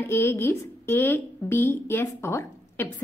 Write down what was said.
A gives A, B, S or epsilon.